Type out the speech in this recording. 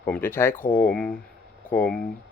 ผมจะใช้โคม